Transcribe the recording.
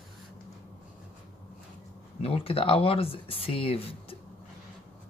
نقول كده hours saved.